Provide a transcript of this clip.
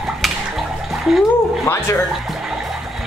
Woo, my turn.